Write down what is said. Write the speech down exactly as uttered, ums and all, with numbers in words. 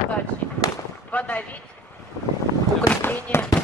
Задачей подавить укрепление.